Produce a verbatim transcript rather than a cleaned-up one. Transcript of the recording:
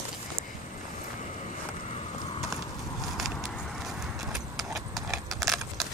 (no speech)